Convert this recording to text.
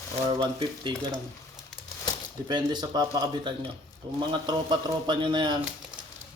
Or 150, ganun. Depende sa papakabitan nyo. Kung mga tropa-tropa nyo na yan,